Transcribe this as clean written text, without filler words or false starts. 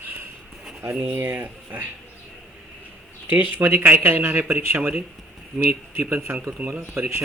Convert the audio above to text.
आणि टेस्टमध्ये काय काय येणार आहे परीक्षामध्ये, मी ती पण सांगतो तुम्हाला. परीक्षा.